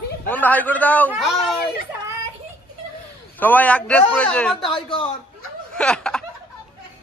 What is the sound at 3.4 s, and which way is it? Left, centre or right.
Speech, centre.